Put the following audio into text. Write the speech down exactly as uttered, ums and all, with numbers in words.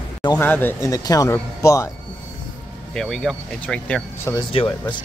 Don't have it in the counter, but there we go. It's right there. So let's do it. Let's